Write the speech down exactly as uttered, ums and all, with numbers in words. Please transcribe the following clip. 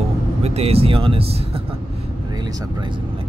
With A C on is really surprising. Like.